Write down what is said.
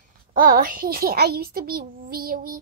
Oh, I used to be really,